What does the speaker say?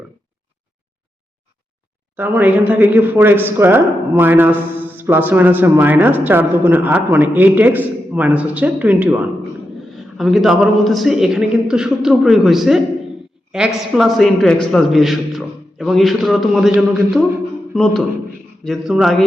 তার মানে এখান থেকে কি four x square minus, প্লাসে মাইনাসে মাইনাস, চার দুগুণে আট, মানে eight x minus হচ্ছে 21। আমি কিন্তু আবার বলতেছি, এখানে কিন্তু সূত্র প্রয়োগ হয়েছে x plus a into x plus b এর সূত্র এবং এই সূত্রটা তোমাদের জন্য কিন্তু নতুন, যেহেতু তোমরা আগে।